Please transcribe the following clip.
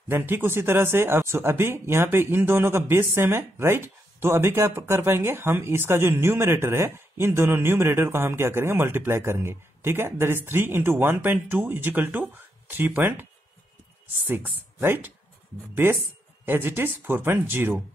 Then ठीक उसी तरह से अब अभी यहाँ पे इन दोनों का बेस सेम है, राइट। तो अभी क्या कर पाएंगे हम, इसका जो न्यूमरेटर है इन दोनों न्यूमरेटर को हम क्या करेंगे, मल्टीप्लाई करेंगे, ठीक है। That is 3 into 1.2 is equal to 3.6, right, base as it is 4.0।